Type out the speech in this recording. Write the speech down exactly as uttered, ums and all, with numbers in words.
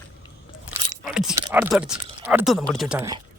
അടിച്ച്, അടുത്തടിച്ച്, അടുത്ത് നമുക്ക് അടിച്ചു വെച്ചാൽ.